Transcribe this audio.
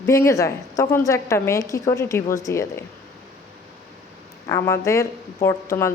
ভেঙে যায়, তখন যে একটা মেয়ে কী করে ডিভোর্স দিয়ে দেয়। আমাদের বর্তমান।